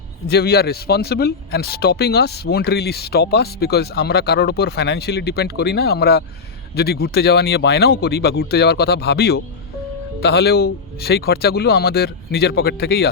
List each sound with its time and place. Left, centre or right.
0.3 s speech: left